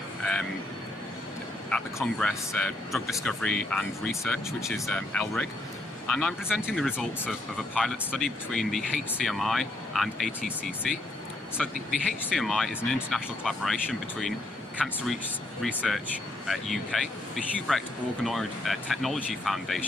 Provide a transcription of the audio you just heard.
At the Congress Drug Discovery and Research, which is ELRIG, and I'm presenting the results of a pilot study between the HCMI and ATCC. So the HCMI is an international collaboration between Cancer Research UK, the Hubrecht Organoid Technology Foundation,